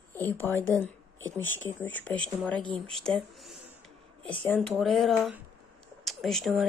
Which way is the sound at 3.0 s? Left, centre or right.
Centre.